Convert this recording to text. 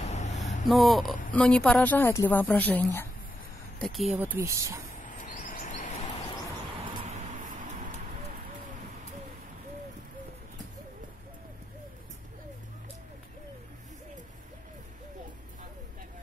Но не поражает ли воображение такие вот вещи?